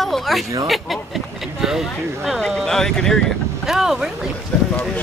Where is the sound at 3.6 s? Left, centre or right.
Centre.